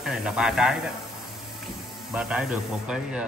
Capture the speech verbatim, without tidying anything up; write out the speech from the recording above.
Cái này là ba trái đó, ba trái được một cái.